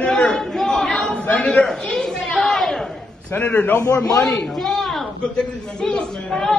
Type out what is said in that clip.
Senator, no more money. Down. Ceasefire.